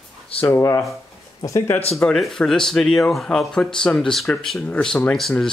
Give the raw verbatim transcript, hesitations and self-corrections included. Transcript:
So uh, I think that's about it for this video. I'll put some description or some links in the